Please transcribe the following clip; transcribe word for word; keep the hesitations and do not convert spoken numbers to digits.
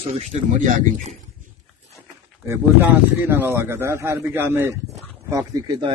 Sığışdırmır yəqin ki. E, bu dənizçiliklə əlaqədar hərbi gəmi faktiki.